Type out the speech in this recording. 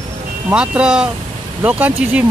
मात्र लोकांची जी